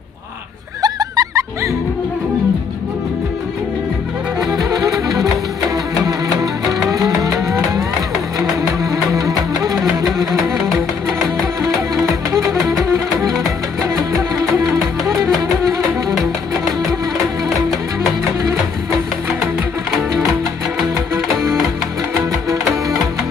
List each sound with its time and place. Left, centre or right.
0.8 s music: right
4.5 s music: right
8.9 s music: right
11.6 s music: right
14.1 s music: right